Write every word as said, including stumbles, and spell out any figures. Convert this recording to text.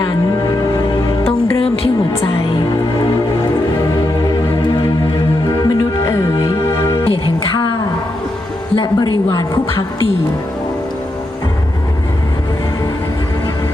นั้น ต้องเริ่มที่หัวใจ มนุษย์เอ๋ยเหตุแห่งข้า และบริวารผู้ภักดี